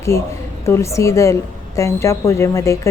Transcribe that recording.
की तुलसी दल त्यांच्या पूजेमध्ये.